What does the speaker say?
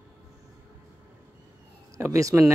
अब इसमें।